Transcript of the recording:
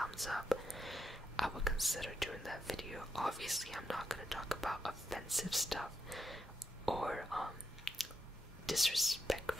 Thumbs up. I would consider doing that video. Obviously, I'm not gonna talk about offensive stuff or disrespectful.